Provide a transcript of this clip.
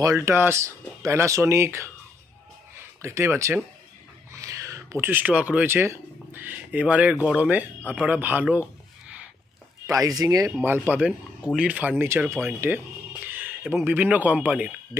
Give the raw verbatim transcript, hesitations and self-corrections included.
ভল্টাস, Panasonic দেখতেই পাচ্ছেন, প্রচুর স্টক রয়েছে। এবারে গরমে আপনারা ভালো প্রাইসিংয়ে মাল পাবেন কুলির ফার্নিচার পয়েন্টে এবং বিভিন্ন কোম্পানির।